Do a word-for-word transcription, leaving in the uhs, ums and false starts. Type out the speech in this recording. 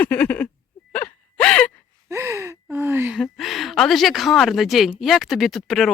Ай. Але ж як гарно, День, як тобі тут природа?